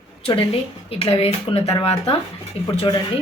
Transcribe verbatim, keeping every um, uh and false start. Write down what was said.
చూడండి, ఇట్లా వేసుకున్న తర్వాత ఇప్పుడు చూడండి.